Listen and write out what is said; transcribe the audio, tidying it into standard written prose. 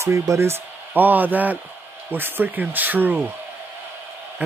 Week, but it's all that was freaking true.